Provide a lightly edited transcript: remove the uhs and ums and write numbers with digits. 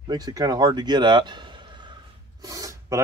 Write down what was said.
Makes it kind of hard to get at. But